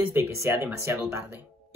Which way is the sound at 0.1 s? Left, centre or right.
Right.